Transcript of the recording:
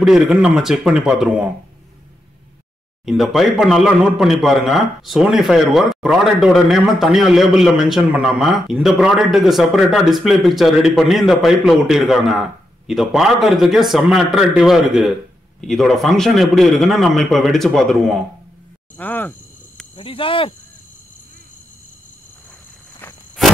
எப்படி இருக்குன்னு நம்ம செக் பண்ணி பார்த்துருவோம். இந்த பைப்பை நல்லா நோட் பண்ணி பாருங்க. Sony fire work ப்ராடக்டோட நேம தனியா லேபிள்ல மென்ஷன் பண்ணாம இந்த ப்ராடக்ட்டுக்கு செப்பரேட்டா display picture ready பண்ணி இந்த பைப்ல ஒட்டியிருக்காங்க. இதை பார்க்கறதுக்கே செம்ம அட்ராக்டிவா இருக்கு. இதோட ஃபங்க்ஷன் எப்படி இருக்குன்னு நம்ம இப்ப வெடிச்சு பார்த்துருவோம். Ready sir.